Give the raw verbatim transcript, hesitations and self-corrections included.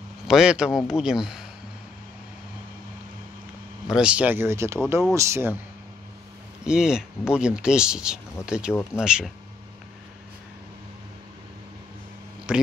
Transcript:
Поэтому будем растягивать это удовольствие и будем тестить вот эти вот наши.